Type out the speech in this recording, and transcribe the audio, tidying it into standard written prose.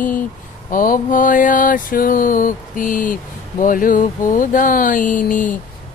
অভয়া শক্তি বল প্রদায়িনী।